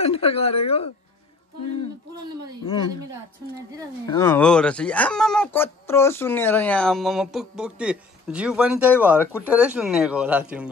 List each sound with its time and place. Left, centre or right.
0.0 s speech: centre
4.2 s speech: centre